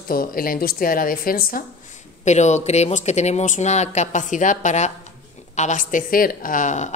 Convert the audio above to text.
En la industria de la defensa, pero creemos que tenemos una capacidad para abastecer a